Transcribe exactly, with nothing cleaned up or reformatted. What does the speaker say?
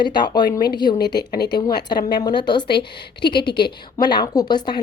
Ointment घेऊन येते आणि तेव्हाच रम्या म्हणत असते, ठीक आहे ठीक आहे, मला खूपच तहान.